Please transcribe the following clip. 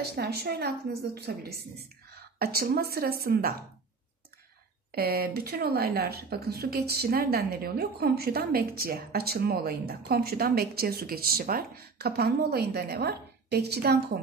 Arkadaşlar şöyle aklınızda tutabilirsiniz. Açılma sırasında bütün olaylar, bakın su geçişi nereden nereye oluyor? Komşudan bekçiye açılma olayında. Komşudan bekçiye su geçişi var. Kapanma olayında ne var? Bekçiden komşuya.